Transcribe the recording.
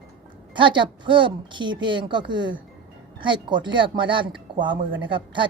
ถ้าจะเพิ่มคีย์เพลงก็คือ ให้กดเลือกมาด้านขวามือนะครับ ถ้า